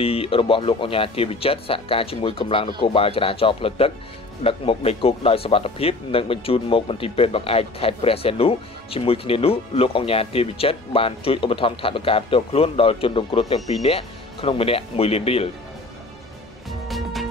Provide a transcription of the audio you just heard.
របស់លោកឧកញ៉ាទាវិចិត្រសហការជាមួយកម្លាំងនគរបាលចរាចរណ៍ផ្លូវទឹកដឹកមកដីគោកដោយសុវត្ថិភាពនិងបញ្ជូនមកមន្ទីរពេទ្យបង្អែកខេត្តព្រះសីហនុ។ ជាមួយគ្នានោះលោកឧកញ៉ាទាវិចិត្របានជួយឧបត្ថម្ភថវិកាផ្ទាល់ខ្លួនដល់ជនរងគ្រោះទាំងពីរនាក់ក្នុងម្នាក់1លានរៀល។